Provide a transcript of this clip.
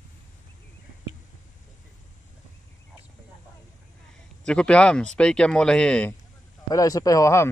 Chu khu ipi ham, sepai camp mo la hi. Hoilai sepai ho ham?